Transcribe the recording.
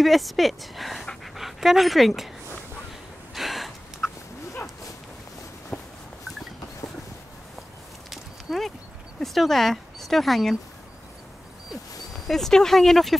Bit of spit. Go and have a drink. Right, it's still there, still hanging. It's still hanging off your